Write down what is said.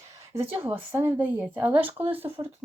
І за цього у вас все не вдається. Але ж колесо фортуни.